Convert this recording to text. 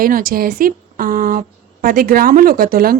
వచ్చేసి 10 గ్రాములు ఒక తులం.